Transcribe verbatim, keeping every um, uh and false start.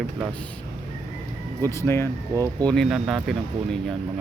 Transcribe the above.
Plus. Goods na yan. Kunin na natin ang kunin yan, mga.